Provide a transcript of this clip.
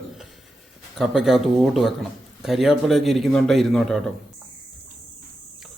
കപ്പയ്ക്കകത്തോട്ട് വെക്കണം. കരിയാപ്പിലയൊക്കെ ഇരിക്കുന്നുണ്ടേ ഇരുന്നോട്ടെ കേട്ടോ.